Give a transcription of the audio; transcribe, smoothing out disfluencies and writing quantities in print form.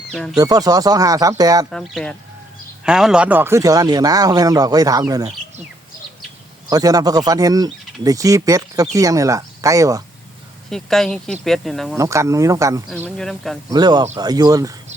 แม่น เกิดพศ2538 38 หามันหลอนออกคือแถวนั้นอีกนะเพราะแม่นดอกก็ไปถามเลยนะเพราะแถวนั้นเพิ่นก็ฝันเห็นได้ขี่เป็ดกับขี่หยังนี่ล่ะไก่บ่ ขี้ไก่ขี้เป็ดนี่นะ น้ำกันมีน้ำกัน เออมันอยู่นำกัน มันเลยออกอายุ